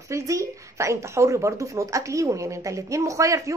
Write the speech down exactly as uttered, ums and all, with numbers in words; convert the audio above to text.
ال D، فانت حر برضو في نطقك ليهم، يعني انت الاتنين مخير فيهم.